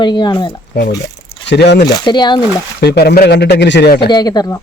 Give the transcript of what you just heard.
വഴിക്ക് കാണുകയില്ല. കാണൂല, ശരിയാവുന്നില്ല. ശരിയാകുന്നില്ല. അപ്പൊ ഈ പരമ്പര കണ്ടിട്ടെങ്കിലും ശരിയാട്ടെ. ശരിയാക്കി തരണം.